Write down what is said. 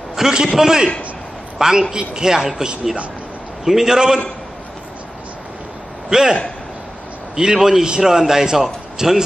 그 기쁨을 만끽해야 할 것입니다. 국민 여러분, 왜 일본이 싫어한다 해서 전